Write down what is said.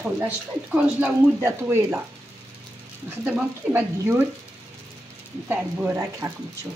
ولا شوية تكونجلاو مده طويلة، نخدمهم كيما الديول نتاع البوراك. هاكم تشوفوا.